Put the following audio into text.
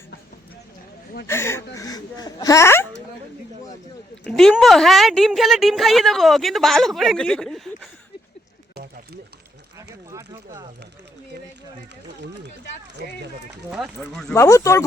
হ্যাঁ ডিম্ব, হ্যাঁ ডিম খেলে ডিম খাইয়ে দেবো, কিন্তু ভালো করে নিয়ে। বাবু তোর।